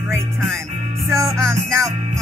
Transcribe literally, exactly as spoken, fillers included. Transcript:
Great time. So um, now.